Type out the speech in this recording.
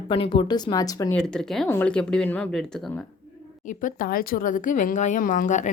பண்ணி போட்டு ஸ்மாஷ் பண்ணி எடுத்திருக்கேன். உங்களுக்கு எப்படி வேணுமோ அப்படி எடுத்துக்கோங்க. இப்போ தாளிச்சு விட்றதுக்கு வெங்காயம், மாங்காய்.